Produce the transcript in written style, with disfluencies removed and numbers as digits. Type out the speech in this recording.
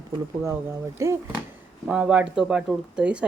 పులుపు కావు కాబట్టి వాటితో పాటు ఉడుకుతాయి.